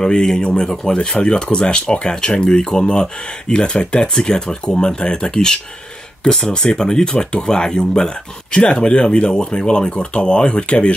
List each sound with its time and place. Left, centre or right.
0.0 s speech: centre